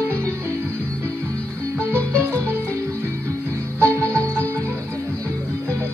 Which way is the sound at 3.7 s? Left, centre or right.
Right.